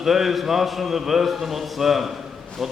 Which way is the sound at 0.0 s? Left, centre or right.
Centre.